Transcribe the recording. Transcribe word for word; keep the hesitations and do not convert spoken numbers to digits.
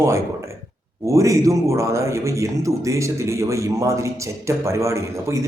ആയിക്കോട്ടെ, ഒരു ഇതും കൂടാതെ ഇവ എന്ത് ഉദ്ദേശത്തിൽ ഇവ ഇമാതിരി ചെറ്റ പരിപാടി ചെയ്തു. അപ്പോൾ ഇതിൽ.